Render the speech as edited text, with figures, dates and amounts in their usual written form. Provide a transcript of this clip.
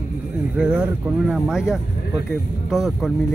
Enredar con una malla, porque todo con.